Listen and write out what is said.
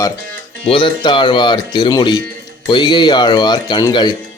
பூதத்தாழ்வார் திருமுடி, பொய்கை ஆழ்வார் கண்கள்.